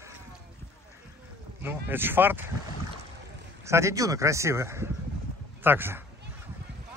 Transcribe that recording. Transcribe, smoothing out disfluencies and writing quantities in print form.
Ну, это шфарт. Кстати, дюна красивая. Также.